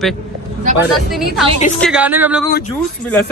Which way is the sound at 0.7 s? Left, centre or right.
Right.